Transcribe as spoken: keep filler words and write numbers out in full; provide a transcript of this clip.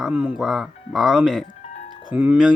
마음과 마음의 공명.